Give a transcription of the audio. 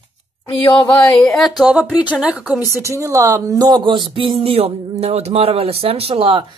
I ovaj, eto, ova priča nekako mi se činila mnogo ozbiljnijom od Marvel Essentiala.